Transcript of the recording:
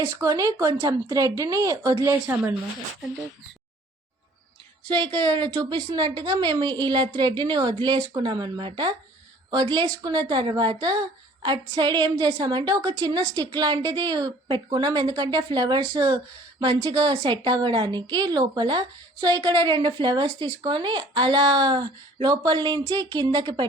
వేసుకొని కొంచెం థ్రెడ్ని వదిలేసామన్నమాట. అంటే సో ఇక్కడ చూపిస్తున్నట్టుగా మేము ఇలా థ్రెడ్ని వదిలేసుకున్నాం అనమాట. వదిలేసుకున్న తర్వాత అటు సైడ్ ఏం చేసామంటే ఒక చిన్న స్టిక్ లాంటిది పెట్టుకున్నాం, ఎందుకంటే ఫ్లవర్స్ మంచిగా సెట్ అవ్వడానికి లోపల. సో ఇక్కడ రెండు ఫ్లవర్స్ తీసుకొని అలా లోపల నుంచి కిందకి.